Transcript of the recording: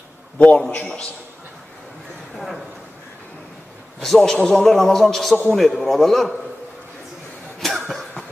Bormi shu narsa? Bizni oshqozonlar Ramazon chiqsa quvnaydi, birodarlar.